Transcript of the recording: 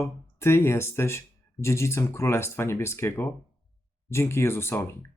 Ty jesteś dziedzicem Królestwa Niebieskiego? Dzięki Jezusowi.